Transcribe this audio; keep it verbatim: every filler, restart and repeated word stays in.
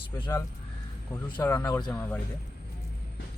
Special কচুর শাক রান্না করছে আমার বাড়িতে।